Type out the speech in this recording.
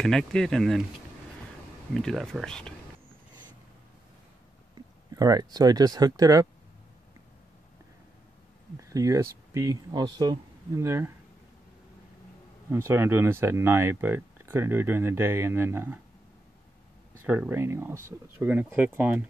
Connect it, and then let me do that first. All right, so I just hooked it up. The USB also in there. I'm sorry I'm doing this at night, but couldn't do it during the day, and then it started raining also. So we're going to click on